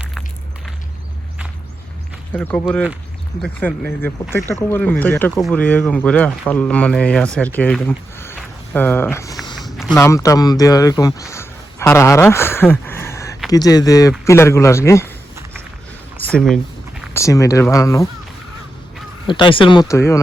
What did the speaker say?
এর কবরের দেখছেন, এই যে প্রত্যেকটা কবরে এরকম করে মানে আছে আর কি, এরকম নাম টাম দেওয়া, এরকম হারা হারা কি যে পিলারগুলো আর কি, সিমেন্টের বানানো, টাইসের মতোই।